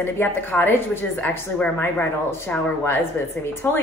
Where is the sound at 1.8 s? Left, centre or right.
Left.